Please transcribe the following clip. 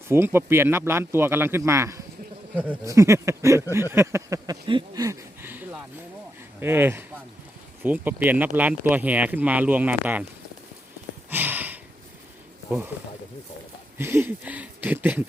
ฝูงปลาเปลี่ยนนับล้านตัวกำลังขึ้นมา เออ ฝูงปลาเปลี่ยนนับล้านตัวแห่ขึ้นมาลวงนาตาล โอ้ ตื่นเต้น